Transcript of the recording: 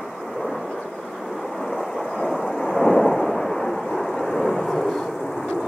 (no speech)